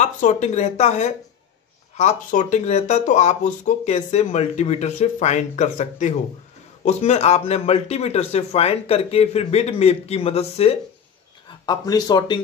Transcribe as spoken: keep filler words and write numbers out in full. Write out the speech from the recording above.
Half shorting रहता है, half shorting रहता है तो आप उसको कैसे मल्टीमीटर से फाइंड कर सकते हो। उसमें आपने मल्टीमीटर से फाइंड करके फिर बिट मैप की मदद से अपनी शॉर्टिंग।